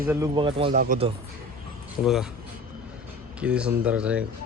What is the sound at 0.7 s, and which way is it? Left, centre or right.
Speech, right.